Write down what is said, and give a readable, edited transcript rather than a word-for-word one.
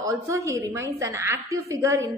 Also, he remains an active figure in